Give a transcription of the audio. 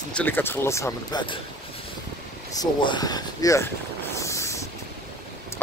انت اللي كتخلصها من بعد. So yeah.